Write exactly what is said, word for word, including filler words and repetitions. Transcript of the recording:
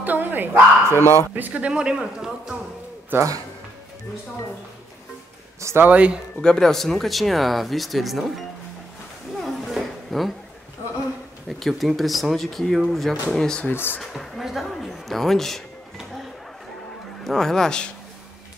Altão, velho. Foi mal. Por isso que eu demorei, mano. Tava altão. Tá. Estala aí. Ô, Gabriel, você nunca tinha visto eles, não? Não. Não? Uh-uh. É que eu tenho a impressão de que eu já conheço eles. Mas da onde? Da onde? É. Não, relaxa.